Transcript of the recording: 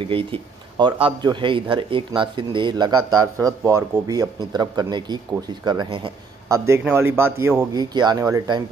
गई थी और अब जो है इधर एकनाथ शिंदे लगातार शरद पवार को भी अपनी तरफ करने की कोशिश कर रहे हैं। अब देखने वाली बात यह होगी कि आने वाले टाइम।